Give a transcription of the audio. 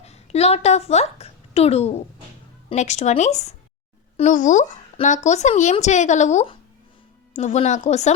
Lot of work to do. Next one is, నువ్వు నా కోసం ఏం చేయగలవు? నువ్వు నా కోసం.